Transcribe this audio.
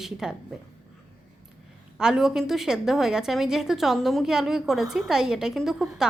থাকবে। আলুও কিন্তু সেদ্ধ হয়ে গেছে। আমি যেহেতু চন্দ্রমুখী আলুই করেছি তাই এটা কিন্তু খুব